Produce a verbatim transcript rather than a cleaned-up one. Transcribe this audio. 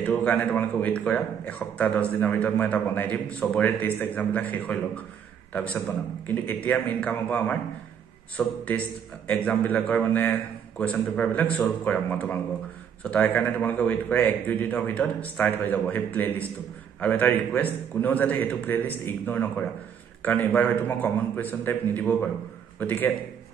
সেইটোৰ কাৰণে তোমালোকে ৱেইট কৰা, এসপ্তাহ দহ দিনৰ ভিতৰত মই এটা বনাই দিম। চবৰে টেষ্ট এক্সামবিলাক শেষ হৈ লওক, তাৰপিছত বনাম। কিন্তু এতিয়া মেইন কাম হ'ব আমাৰ চব টেষ্ট এক্সামবিলাকৰ মানে কুৱেশ্যন পেপাৰবিলাক ছল্ভ কৰাম মই তোমালোকক। চ' তাৰ কাৰণে তোমালোকে ৱেইট কৰা, এক দুই দিনৰ ভিতৰত ষ্টাৰ্ট হৈ যাব সেই প্লে'লিষ্টটো। আৰু এটা ৰিকুৱেষ্ট, কোনেও যাতে এইটো প্লে'লিষ্ট ইগন'ৰ নকৰা, কাৰণ এইবাৰ হয়তো মই common question type নিদিবও পাৰোঁ। গতিকে।